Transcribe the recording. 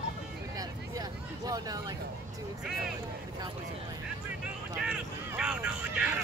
With that, yeah. Well, no, like 2 weeks ago when the Cowboys were playing. Bobby was like, oh.